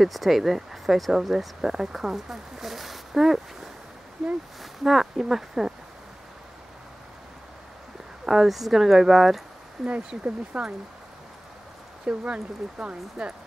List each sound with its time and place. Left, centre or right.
0.0 s speech: centre
1.3 s speech: centre
4.8 s speech: centre
8.3 s speech: centre
10.0 s speech: right
12.1 s speech: right